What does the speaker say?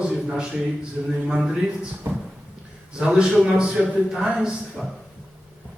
В нашій земній мандрівці. Залишив нам святе таїнства.